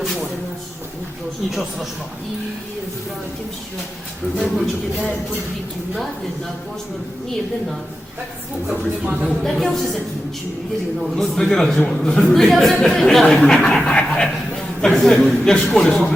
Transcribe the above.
Це наш гуртожиток. Нічого страшного. І справа в тім, що ми виділяємо по дві кімнати на кожну. Ні, не надо. Так звука нема. Так я вже закінчую, Ірина Олексіївна. Ну, третій раз вже можна. Ну я вже три. Так це як в школі, що.